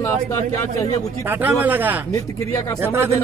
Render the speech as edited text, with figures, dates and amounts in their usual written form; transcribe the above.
नाश्ता क्या चाहिए, उचित टाटा में लगा नित्य क्रिया का समय।